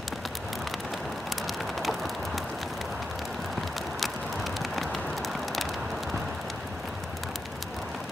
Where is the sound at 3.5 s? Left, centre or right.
Centre.